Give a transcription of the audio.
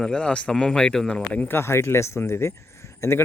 కదా, ఆ స్తంభం హైట్ ఉందన్నమాట. ఇంకా హైట్ లేస్తుంది ఇది. ఎందుకంటే.